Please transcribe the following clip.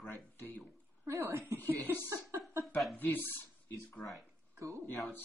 Great deal. Really? Yes. But this is great. Cool. You know, it's